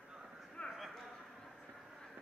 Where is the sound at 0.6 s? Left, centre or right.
Left.